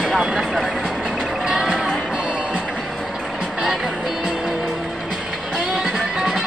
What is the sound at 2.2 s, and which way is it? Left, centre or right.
Music, right.